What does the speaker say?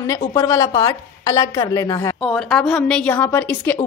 हमने ऊपर वाला पार्ट अलग कर लेना है। और अब हमने यहाँ पर इसके